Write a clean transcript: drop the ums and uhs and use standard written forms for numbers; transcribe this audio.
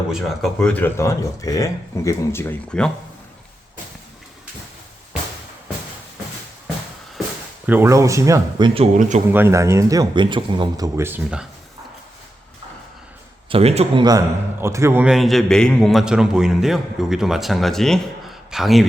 보시면 아까 보여드렸던 옆에 공개공지가 있고요. 그리고 올라오시면 왼쪽 오른쪽 공간이 나뉘는데요. 왼쪽 공간부터 보겠습니다. 자, 왼쪽 공간 어떻게 보면 이제 메인 공간처럼 보이는데요. 여기도 마찬가지 방이